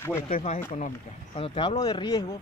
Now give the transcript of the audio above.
Esto es más económica. Cuando te hablo de riesgo,